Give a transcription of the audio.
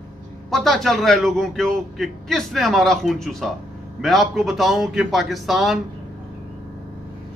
पता चल रहा है लोगों को कि किसने हमारा खून चूसा। मैं आपको बताऊं कि पाकिस्तान।